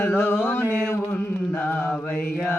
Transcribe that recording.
నాలోనే ఉన్నావయ్యా.